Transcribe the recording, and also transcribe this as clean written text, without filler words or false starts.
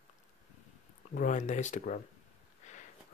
Drawing the histogram.